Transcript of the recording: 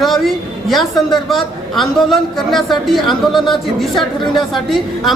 मिळावी या संदर्भात आंदोलन करण्यासाठी, आंदोलनाची दिशा ठरविण्यासाठी.